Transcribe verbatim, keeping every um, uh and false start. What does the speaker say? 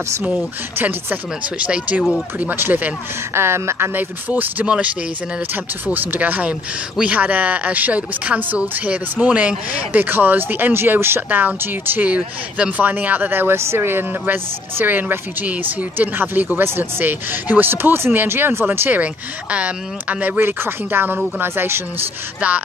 Small tented settlements, which they do all pretty much live in, um, and they've been forced to demolish these in an attempt to force them to go home. We had a, a show that was cancelled here this morning because the N G O was shut down due to them finding out that there were Syrian res- Syrian refugees who didn't have legal residency, who were supporting the N G O and volunteering, um, and they're really cracking down on organisations that